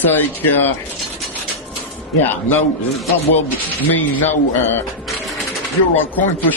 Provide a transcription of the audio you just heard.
Take, yeah, no, that will mean no Euro coin per.